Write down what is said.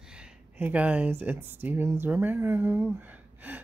Hey guys, it's Stevens Romero.